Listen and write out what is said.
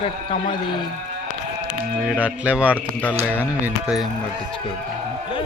కమది. వీడు అట్లే వాడుతుంటారులే కానీ వీనితో ఏం పట్టించుకోదు.